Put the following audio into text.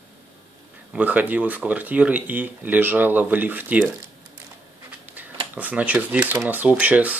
Выходил из квартиры и лежала в лифте. Значит, здесь у нас общая